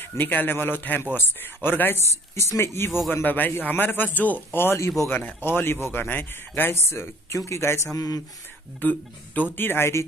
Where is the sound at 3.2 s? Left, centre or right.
Left.